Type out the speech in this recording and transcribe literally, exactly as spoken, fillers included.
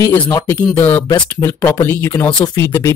Is not taking the breast milk properly, you can also feed the baby.